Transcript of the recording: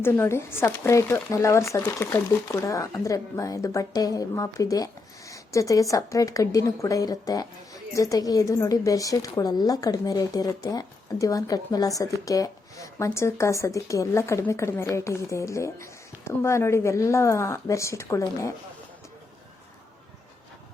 ಇದು ನೋಡಿ, ಸಪ್ರೇಟು ನೆಲ ಒರೆಸೋದಕ್ಕೆ ಕಡ್ಡಿ ಕೂಡ, ಅಂದರೆ ಇದು ಬಟ್ಟೆ ಮಾಪಿದೆ, ಜೊತೆಗೆ ಸಪ್ರೇಟ್ ಕಡ್ಡಿನೂ ಕೂಡ ಇರುತ್ತೆ. ಜೊತೆಗೆ ಇದು ನೋಡಿ, ಬೆಡ್ಶೀಟ್ಗಳೆಲ್ಲ ಕಡಿಮೆ ರೇಟ್ ಇರುತ್ತೆ. ದಿವಾನ್ ಕಟ್ ಮೇಲೆ ಹಾಸೋದಕ್ಕೆ, ಮಂಚಕ್ಕೆ ಹಾಸೋದಕ್ಕೆ ಎಲ್ಲ ಕಡಿಮೆ ಕಡಿಮೆ ರೇಟಿಗಿದೆ ಇಲ್ಲಿ ತುಂಬ. ನೋಡಿ, ಇವೆಲ್ಲ ಬೆಡ್ಶೀಟ್ಗಳೇ.